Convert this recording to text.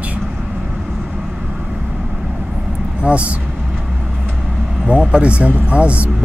Vão aparecendo as